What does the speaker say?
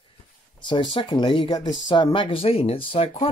So secondly, you get this magazine. It's quite